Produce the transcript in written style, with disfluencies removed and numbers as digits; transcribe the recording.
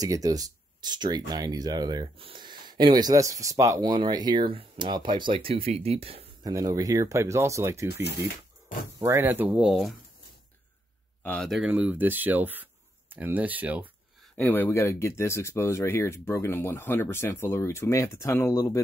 to get those straight 90s out of there. Anyway, so that's spot one right here. Pipe's like 2 feet deep. And then over here, pipe is also like 2 feet deep. Right at the wall, they're going to move this shelf and this shelf. Anyway, we got to get this exposed right here. It's broken and 100% full of roots. We may have to tunnel a little bit.